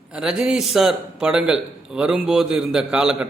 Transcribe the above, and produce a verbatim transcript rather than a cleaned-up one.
Rajini sir படங்கள் வரும்போது இருந்த காலகட்டம்.